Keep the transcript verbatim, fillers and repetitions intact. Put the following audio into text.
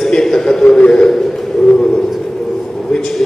Аспекта, которые вычленены.